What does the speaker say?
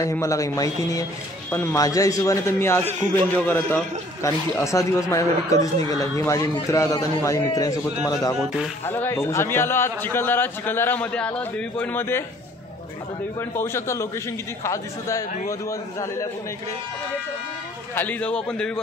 हे मला काही माहिती नाही आहे, पण माझ्या हिशोबाने तर मी आज खूप एन्जॉय करत आहो, कारण की असा दिवस माझ्यासाठी कधीच नाही गेला. हे माझे मित्र आहेत, आता मी माझ्या मित्रांसोबत तुम्हाला दाखवतो, बघू शकता. आम्ही आलो आज चिखलदरा, चिखलदरामध्ये आलो देवी पॉईंटमध्ये. आता देवी पॉईंट पाहू शकता, लोकेशन किती खास दिसत आहे, धुवा धुवा झालेला आहे पूर्ण इकडे. खाली जाऊ आपण देवी.